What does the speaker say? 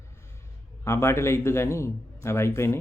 ఆ బాటిల్ ఇద్దు కానీ అవి అయిపోయినాయి.